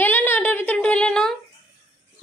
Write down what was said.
ঠেলে নাও, এটার ভিতরে ঢেলে নাও।